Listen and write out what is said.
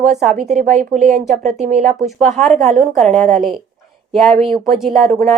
व सावित्रीबाई फुले यांच्या प्रतिमेला पुष्पहार घालून करण्यात आले. यावेळी उपजिल्हा रुग्णालय.